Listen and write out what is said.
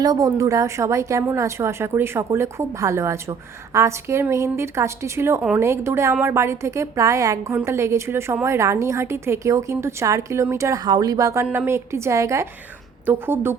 Hello বন্ধুরা, সবাই কেমন আছো? আশা করি সকলে খুব ভালো আছো। আজকের মেহেন্দির কাজটি ছিল অনেক দূরে আমার বাড়ি থেকে, প্রায় 1 ঘন্টা লেগেছিল সময়। রানীহাটি থেকেও কিন্তু 4 কিলোমিটার হাউলি বাগান নামে একটি জায়গায়। তো খুব।